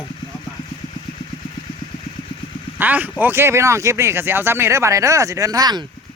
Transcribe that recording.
อ่ะ โอเค พี่น้อง คลิปนี้ก็สิเอาส่ำนี้เด้อ บัดนี้เด้อ สิเดินทาง